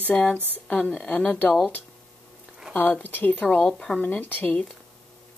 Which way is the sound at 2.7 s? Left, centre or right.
Left.